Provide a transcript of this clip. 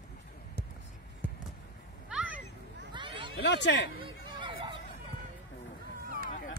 Veloce!